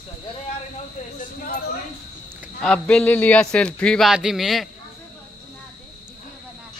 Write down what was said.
अबे ले लिया सेल्फी बादी में।